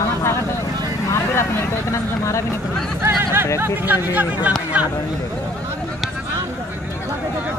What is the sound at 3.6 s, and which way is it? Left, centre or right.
Speech, right.